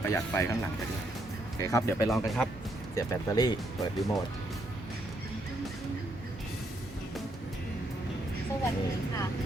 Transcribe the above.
ประหยัดไฟข้างหลังไปด้วยโอเคครับ เดี๋ยวไปลองกันครับ เสียบแบตเตอรี่ เปิดรีโมท สวัสดีค่ะ